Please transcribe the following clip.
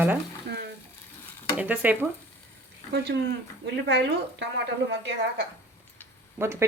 అలా ఎంతసేపు? కొంచెం ఉల్లిపాయలు టమాటాలు మగ్గేదాకా. మూత.